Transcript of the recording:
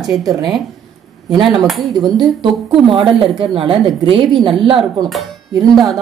சேர்த்துடுறேன். ஏன்னா நமக்கு இது வந்து தொக்கு மாடலில் இருக்கிறதுனால இந்த கிரேவி நல்லா இருக்கணும், இருந்தால் தான்.